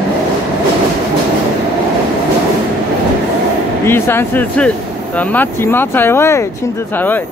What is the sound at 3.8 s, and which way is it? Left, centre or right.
Speech, centre.